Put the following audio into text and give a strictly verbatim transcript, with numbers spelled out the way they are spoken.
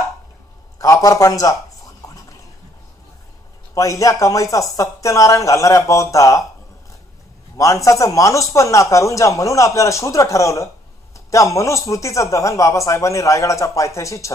खापर पणजा. पहिल्या कमाईचा सत्यनारायण घालणाऱ्या बौद्धा, माणसाचं माणूस पण नाकारून ज्या म्हणून आपल्याला शूद्र ठरवलं, त्या मनुस्मृतीचं दहन बाबासाहेबांनी रायगडाच्या पायथ्याशी.